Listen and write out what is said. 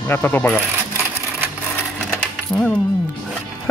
Ya está todo pagado.